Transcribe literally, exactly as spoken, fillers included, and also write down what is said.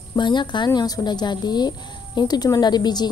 Banyak kan yang sudah jadi. Ini tuh cuma dari biji.